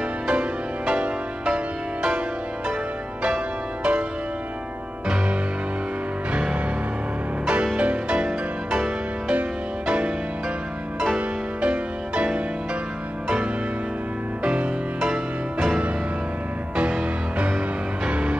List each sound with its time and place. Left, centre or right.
0.3 s music: right
7.7 s music: right
9.3 s music: right
11.1 s music: right
14.4 s music: right
18.1 s music: right